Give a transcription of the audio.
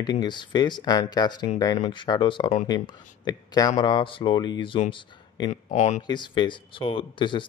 His face and casting dynamic shadows around him. The camera slowly zooms in on his face. So this is